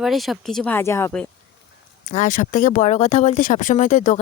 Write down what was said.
এবারে সব কিছু ভাজা হবে। আর সবথেকে বড় কথা বলতে সবসময় তো দোকান।